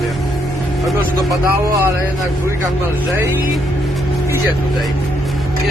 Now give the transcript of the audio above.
Pomimo, że dopadało, ale jednak w dwójkach ma lżej i idzie tutaj.